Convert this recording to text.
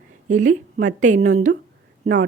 ಇಲ್ಲಿ ಮತ್ತೆ ಇನ್ನೊಂದು ನಾಟ್.